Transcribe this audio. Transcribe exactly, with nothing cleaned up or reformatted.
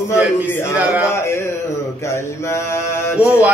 Fi ẹ̀mí sí lára. Wọ́n wá.